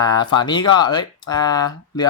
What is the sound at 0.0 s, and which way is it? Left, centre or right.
Speech, centre.